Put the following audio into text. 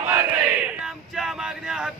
आमच्या मागण्या.